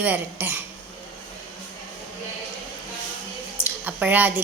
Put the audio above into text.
വരട്ടെ. അപ്പോഴാ.